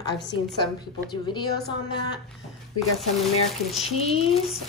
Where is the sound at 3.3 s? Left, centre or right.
Left.